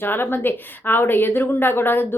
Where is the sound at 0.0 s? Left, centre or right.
Left.